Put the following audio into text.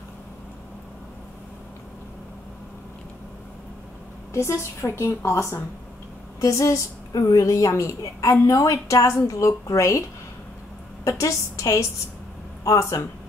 This is freaking awesome. This is really yummy. I know it doesn't look great, but this tastes awesome.